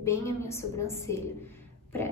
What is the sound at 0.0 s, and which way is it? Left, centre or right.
A woman's voice, centre.